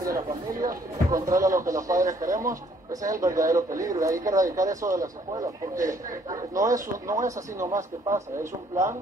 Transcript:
De la familia, contrario a lo que los padres queremos, ese es el verdadero peligro. Y hay que erradicar eso de las escuelas, porque no es así nomás que pasa, es un plan.